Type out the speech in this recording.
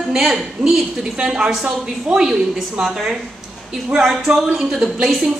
Need to defend ourselves before you in this matter. If we are thrown into the blazing